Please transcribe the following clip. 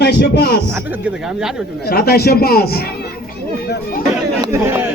2705, 2705।